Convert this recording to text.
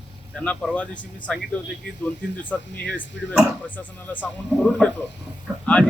त्यांना परवा दिवशी मी सांगितले होते की 2-3 दिवसात मी हे स्पीड ब्रेकर प्रशासनाला सांगून करून घेतो. आज.